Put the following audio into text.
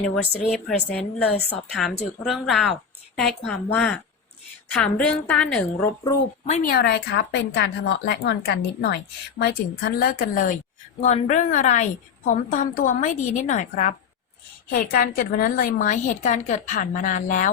Anniversary Present เลยสอบถามถึงเรื่องราว ได้ความว่า ถามเรื่องต้าเหนิงลบรูป ไม่มีอะไรครับ เป็นการทะเลาะและงอนกันนิดหน่อย ไม่ถึงขั้นเลิกกันเลย งอนเรื่องอะไร ผมตามตัวไม่ดีนิดหน่อยครับ เหตุการณ์เกิดวันนั้นเลยไหมเหตุการณ์เกิดผ่านมานานแล้ว